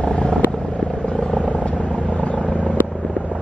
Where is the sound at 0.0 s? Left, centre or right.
Left.